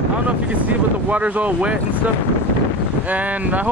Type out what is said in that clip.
I don't know if you can see, but the water's all wet and stuff. And I hope.